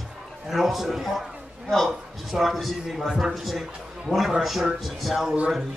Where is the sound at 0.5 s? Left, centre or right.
Centre.